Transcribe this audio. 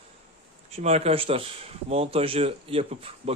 Şimdi arkadaşlar, montajı yapıp